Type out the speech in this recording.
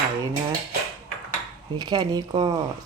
นะ นี่แค่นี้ก็